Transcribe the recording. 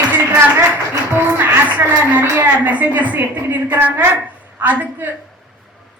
இருக்கிறாங்க. இப்போவும் ஆஸ்ட்ரல நிறைய மெசேஜஸ் எடுத்துக்கிட்டு இருக்கிறாங்க. அதுக்கு.